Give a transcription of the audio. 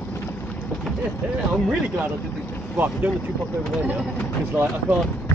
Yeah, I'm really glad I did this. Right, we're doing the two pots over there now, because like I can't.